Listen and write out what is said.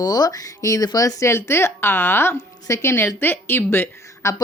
இது ஃபர்ஸ்ட் எழுத்து ஆ, செகண்ட் எழுத்து இப். அப்போ.